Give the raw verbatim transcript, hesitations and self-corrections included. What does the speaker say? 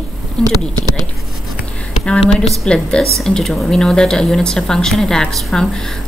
into dt, right? Now I'm going to split this into two. We know that a unit step function, it acts from